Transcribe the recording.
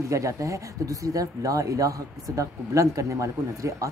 दिया जाता है, तो दूसरी तरफ ला इलाहा की सदा को बुलंद करने वाले को नज़र।